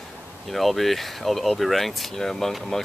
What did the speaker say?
You know, I'll be ranked, you know, amongst